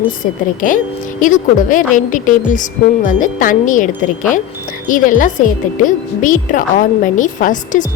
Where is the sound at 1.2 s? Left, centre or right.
Left.